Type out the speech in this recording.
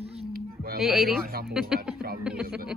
Are you eating?